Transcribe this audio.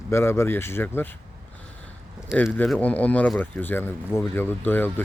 Beraber yaşayacaklar. Evleri onlara bırakıyoruz. Yani mobilyalı, dayalı.